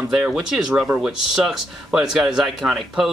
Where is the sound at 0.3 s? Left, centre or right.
Centre.